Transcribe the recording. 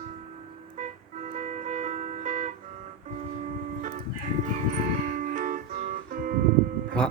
พระ